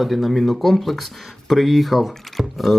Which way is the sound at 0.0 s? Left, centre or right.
Centre.